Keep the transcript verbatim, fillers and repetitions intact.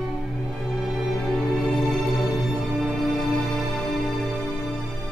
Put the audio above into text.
(no speech)